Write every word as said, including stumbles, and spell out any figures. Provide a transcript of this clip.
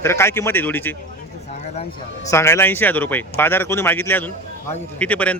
तर काय किंमत आहे जोडीची? सांगायला ऐंशी हजार. सांगायला ऐंशी हजार रुपये. बाजारात कोणी मागितले अजून? मागितलं. कितीपर्यंत?